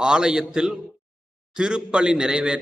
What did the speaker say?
ஆலயத்தில் திருப்பலி.